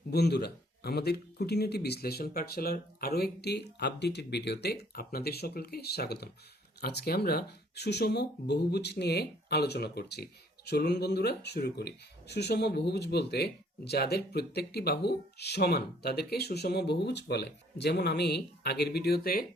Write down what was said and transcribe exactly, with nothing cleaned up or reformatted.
বন্ধুরা, আমাদের খুঁটিনাটি বিশ্লেষণ পাঠশালার আরও একটি আপডেটেড ভিডিওতে আপনাদের সকলকে স্বাগতম। আজকে আমরা সুষম বহুভুজ নিয়ে আলোচনা করছি। চলুন বন্ধুরা, শুরু করি। সুষম বহুভুজ বলতে যাদের প্রত্যেকটি বাহু সমান তাদেরকে সুষম বহুভুজ বলে। যেমন আমি আগের ভিডিওতে